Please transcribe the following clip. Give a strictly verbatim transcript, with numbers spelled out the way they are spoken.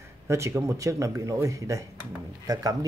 Nó chỉ có một chiếc là bị lỗi thì đây ta cắm.